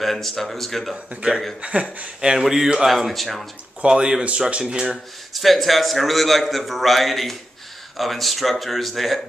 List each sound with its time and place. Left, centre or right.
0.0 s a man's voice: centre
1.6 s speech: right
2.3 s speech: centre
2.9 s a man's voice: centre
3.8 s speech: centre
5.3 s a man's voice: centre